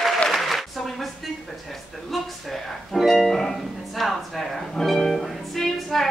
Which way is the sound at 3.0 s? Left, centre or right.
Centre.